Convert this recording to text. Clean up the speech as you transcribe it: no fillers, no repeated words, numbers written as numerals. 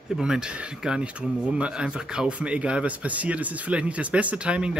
Im Moment gar nicht drumherum, einfach kaufen, egal was passiert. Es ist vielleicht nicht das beste Timing.